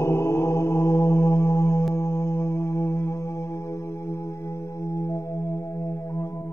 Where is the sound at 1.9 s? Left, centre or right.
Left.